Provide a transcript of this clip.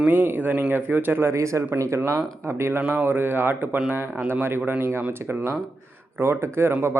இதை நீங்கள் ஃப்யூச்சரில் ரீசேல் பண்ணிக்கலாம். அப்படி இல்லைன்னா ஒரு ஆட்டு பண்ணை அந்த மாதிரி கூட நீங்கள் அமைச்சிக்கலாம். ரோட்டுக்கு ரொம்ப.